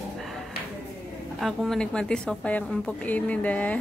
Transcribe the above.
Aku menikmati sofa yang empuk ini deh.